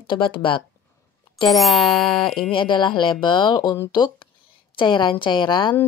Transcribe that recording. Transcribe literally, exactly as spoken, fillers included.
Coba tebak. Tada, ini adalah label untuk cairan-cairan.